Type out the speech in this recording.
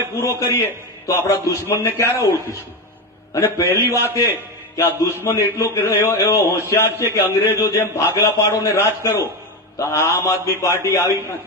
પૂરો કરીએ તો આપણા દુશ્મનને ક્યારે ઓળખીશું? અને પહેલી વાત એ કે આ દુશ્મન એટલો એવો હોશિયાર છે કે અંગ્રેજો જેમ ભાગલા પાડો ને રાજ કરો, તો આ આમ આદમી પાર્ટી આવી ક્યાંથી?